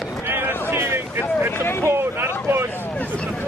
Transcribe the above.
Hey, that's cheating. It's a pull, not a push.